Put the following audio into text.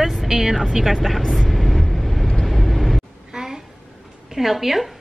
And I'll see you guys at the house. Hi. Can I help you?